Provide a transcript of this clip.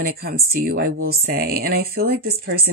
When it comes to you, I will say. And I feel like this person